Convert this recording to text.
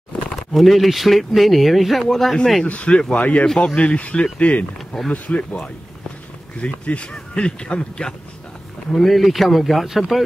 I nearly slipped in here. Is that what that meant? This is the slipway, yeah. Bob nearly slipped in on the slipway because he just nearly come a gutter. I nearly come a gutter, but